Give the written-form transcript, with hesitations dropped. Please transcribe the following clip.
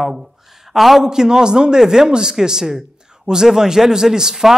Algo que nós não devemos esquecer. Os evangelhos, eles falam.